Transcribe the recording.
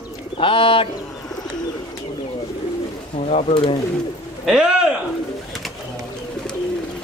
8।